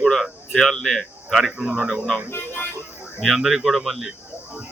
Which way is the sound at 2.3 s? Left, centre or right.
Left.